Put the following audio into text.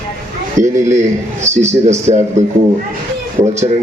ಏನಿಲ್ಲಿ CC ರಸ್ತೆ ಆಗಬೇಕು, ಒಳಚರಂಡಿ.